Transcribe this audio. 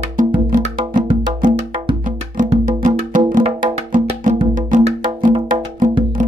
(no speech)